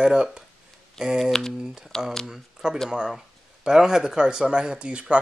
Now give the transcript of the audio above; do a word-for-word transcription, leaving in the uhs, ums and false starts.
Up and um, probably tomorrow. But I don't have the card, so I might have to use proxy.